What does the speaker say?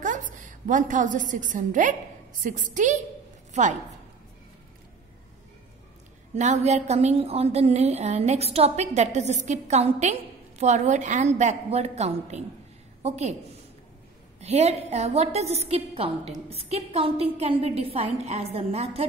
Comes 1665. Now we are coming on the next topic, that is skip counting, forward and backward counting. Okay. Here, what is skip counting? Skip counting can be defined as the method